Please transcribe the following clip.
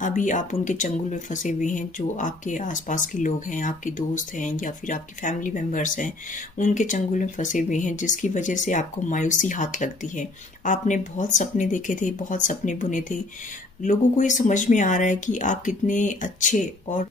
अभी आप उनके चंगुल में फंसे हुए हैं, जो आपके आसपास के लोग हैं, आपके दोस्त हैं या फिर आपके फैमिली मेम्बर्स हैं, उनके चंगुल में फंसे हुए हैं, जिसकी वजह से आपको मायूसी हाथ लगती है। आपने बहुत सपने देखे थे, बहुत सपने बुने थे। लोगों को ये समझ में आ रहा है कि आप कितने अच्छे और